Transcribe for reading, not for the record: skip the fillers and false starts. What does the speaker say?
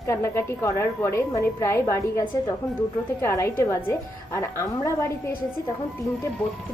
কান্নাকাটি করার পরে মানে প্রায় বাড়ি গেছে তখন 2টো থেকে 2:30 বাজে, আর আমরা বাড়িতে এসেছি তখন 3:32।